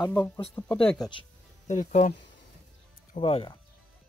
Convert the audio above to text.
Albo po prostu pobiegać. Tylko uwaga.